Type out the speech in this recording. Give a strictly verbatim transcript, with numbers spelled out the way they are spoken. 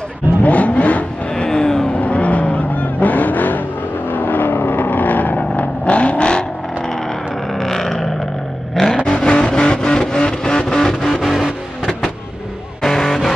Damn, bro.